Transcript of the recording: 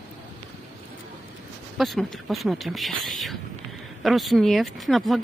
Посмотрим, посмотрим сейчас еще. Роснефть на.